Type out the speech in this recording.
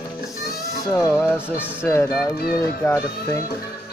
So, as I said, I really gotta think.